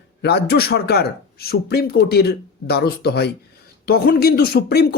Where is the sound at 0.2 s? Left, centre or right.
Left.